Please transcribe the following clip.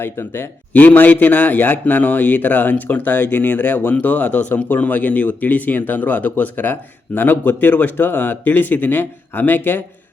ಆಯ್ತಂತೆ. ಈ ಮಾಹಿತಿನ ಯಾಕೆ ನಾನು ಈ ಥರ ಹಂಚ್ಕೊಳ್ತಾ ಇದ್ದೀನಿ ಅಂದರೆ, ಒಂದು ಅದು ಸಂಪೂರ್ಣವಾಗಿ ನೀವು ತಿಳಿಸಿ ಅಂತಂದರು, ಅದಕ್ಕೋಸ್ಕರ ನನಗೆ ಗೊತ್ತಿರುವಷ್ಟು ತಿಳಿಸಿದ್ದೀನಿ. ಆಮೇಲೆ.